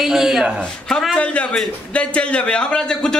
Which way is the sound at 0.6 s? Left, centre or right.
Centre.